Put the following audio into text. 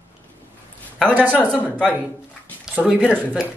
然后将适量生粉抓匀，锁住鱼片的水分。